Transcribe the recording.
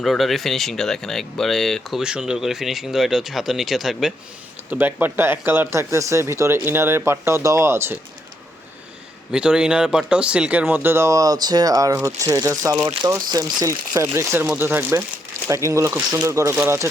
Embroidery ফিনিশিংটা দেখেন, একবারে খুবই সুন্দর করে ফিনিশিং দেওয়া। এটা হচ্ছে হাতের নিচে থাকবে। তো ব্যাক পার্টটা এক কালার থাকতেছে, ভিতরে ইনারের পার্টটাও দেওয়া আছে, ভিতরে ইনারের পার্টটাও সিল্কের মধ্যে দেওয়া আছে। আর হচ্ছে এটা সালোয়ারটাও সেম সিল্ক ফ্যাব্রিক্সের মধ্যে থাকবে। প্যাকিংগুলো খুব সুন্দর করে করা আছে।